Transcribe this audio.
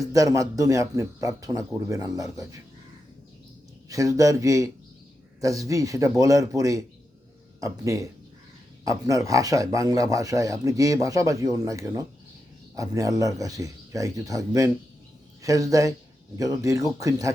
সেজদার মাধ্যমে আপনি প্রার্থনা করবেন আল্লাহর কাছে। সেজদার যে তাসবিহ সেটা বলার পরে আপনি আপনার ভাষায়, বাংলা ভাষায়, আপনি যে ভাষাভাষী হন না কেন, আপনি আল্লাহর কাছে চাইতে থাকবেন। সেজদায় যত দীর্ঘক্ষণ।